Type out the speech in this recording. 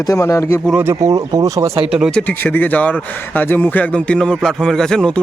মানে আর কি পুরো যে পৌরসভা সাইডটা রয়েছে ঠিক সেদিকে যাওয়ার যে মুখে একদম 3 নম্বর প্ল্যাটফর্মের কাছে নতুন।